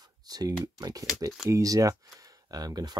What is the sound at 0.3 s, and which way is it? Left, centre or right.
Speech, right.